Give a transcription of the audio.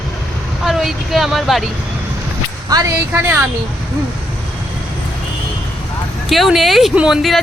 আর ওইদিকে আমার বাড়ি, আর এইখানে আমি। কেউ নেই মন্দির।